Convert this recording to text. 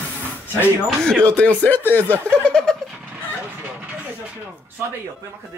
Aí, não? Eu tenho certeza. Sobe aí, ó. Põe uma cadeira.